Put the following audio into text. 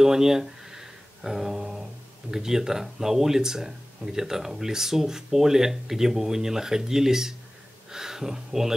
Где-то на улице, где-то в лесу, в поле, где бы вы ни находились, он.